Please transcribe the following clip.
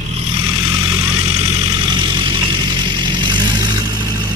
(no speech)